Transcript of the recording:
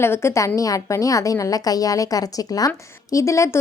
அளவுக்கு தண்ணி ஆட் பண்ணி அதை நல்லா கையாலே கரைச்சிக்கலாம். இதில்.